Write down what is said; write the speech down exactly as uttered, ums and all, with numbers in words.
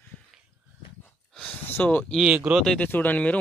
So ఈ growth అయితే చూడండి మీరు.